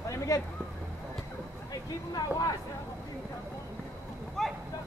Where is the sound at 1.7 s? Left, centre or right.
Left.